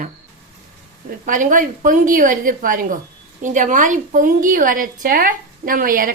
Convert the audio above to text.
பாருங்க, பொங்கி வருது பாருங்க. இந்த மாதிரி பொங்கி வரச்ச நம்ம.